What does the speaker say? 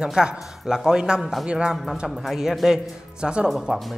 Tham khảo là Core i5 8GB RAM 512GB SSD, giá dao động vào khoảng.